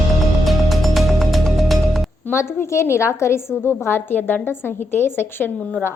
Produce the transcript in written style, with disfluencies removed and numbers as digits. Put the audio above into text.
ಮದುವೆಗೆ ನಿರಾಕರಿಸುವುದು ಭಾರತೀಯ ದಂಡ ಸಂಹಿತೆ ಸೆಕ್ಷನ್ 300.